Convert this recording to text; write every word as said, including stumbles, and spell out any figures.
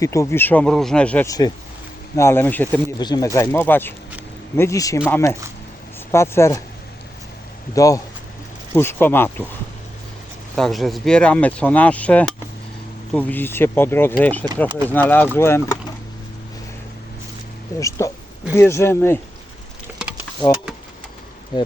I tu wiszą różne rzeczy, no ale my się tym nie będziemy zajmować. My dzisiaj mamy spacer do puszkomatów. Także zbieramy co nasze. Tu widzicie, po drodze jeszcze trochę znalazłem. Też to bierzemy. O.